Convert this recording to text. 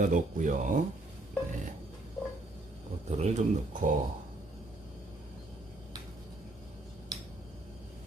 넣고요. 네, 버터를 좀 넣고.